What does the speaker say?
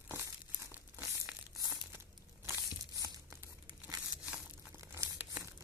(no speech)